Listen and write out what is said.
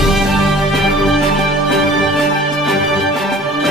(no speech)